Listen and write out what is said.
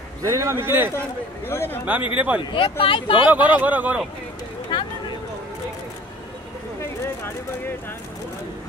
Genelia ma'am इकडे, ma'am इकडे पण. गौरव, गौरव, गौरव, गौरव.